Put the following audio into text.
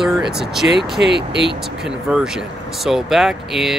It's a JK8 conversion. So back in